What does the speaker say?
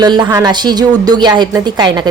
लहान अशी जी उद्योगी आहेत ना, ती काही ना काही.